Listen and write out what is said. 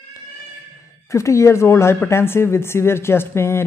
50 years old hypertensive with severe chest pain.